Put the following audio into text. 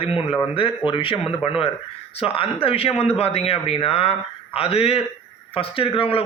13 வந்து ஒரு விஷயம் வந்து பண்ணுவார். ஸோ அந்த விஷயம் வந்து பார்த்தீங்க அப்படின்னா அது ஃபஸ்ட்டு இருக்கிறவங்கள.